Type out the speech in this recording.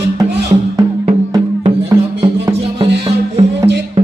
แล้วก็มีกองเชียร์มาแล้วหมู่7